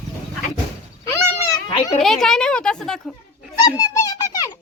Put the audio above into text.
काय करत ए, काय नाही होत, असं दाखव.